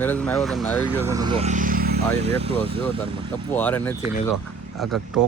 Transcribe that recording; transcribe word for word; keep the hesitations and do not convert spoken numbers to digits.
મેરેજમાં આવ્યો તમને આવી ગયો છે ને જો આ એમ એકલો છે તારમાં ટપ્પો હારે નથી ને જો આ કાંઈક.